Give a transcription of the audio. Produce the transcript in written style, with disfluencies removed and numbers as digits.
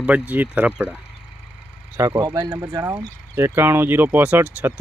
બજી તરપડા સાકોર. Mobile number જણાવો. 91065.